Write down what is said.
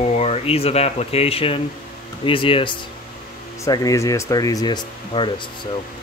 For ease of application, easiest, second easiest, third easiest, hardest. So.